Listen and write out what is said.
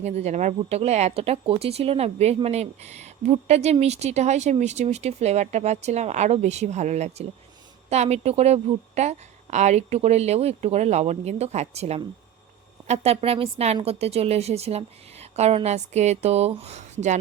কিন্তু জানাবে। আর ভুট্টাগুলো এতটা কচি ছিল না, বেশ মানে ভুট্টার যে মিষ্টিটা হয় সেই মিষ্টি মিষ্টি ফ্লেভারটা পাচ্ছিলাম, আরও বেশি ভালো লাগছিলো। তা আমি একটু করে ভুট্টা আর একটু করে লেবু, একটু করে লবণ কিন্তু খাচ্ছিলাম। আর তারপরে আমি স্নান করতে চলে এসেছিলাম, কারণ আজকে তো জানো।